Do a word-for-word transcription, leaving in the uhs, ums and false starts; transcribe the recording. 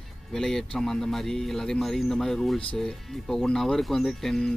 விலையேற்றம் அந்த மாதிரி இல்லை. அதே மாதிரி இந்த மாதிரி ரூல்ஸு. இப்போ ஒன் ஹவருக்கு வந்து டென்.